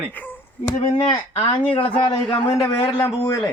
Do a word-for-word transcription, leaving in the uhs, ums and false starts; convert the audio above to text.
ഇത് പിന്നെ ആഞ്ഞു കളച്ചാലേ ഈ കമ്മിന്റെ പേരെല്ലാം പോവുകയല്ലേ.